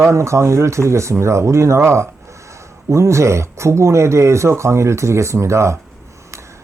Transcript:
강의를 드리겠습니다. 우리나라 운세, 국운에 대해서 강의를 드리겠습니다.